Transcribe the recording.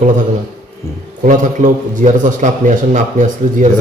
খোলা থাকে না। খোলা থাকলেও জিআরএস আসলে আপনি আসেন না, আপনি আসলে জিআরএস।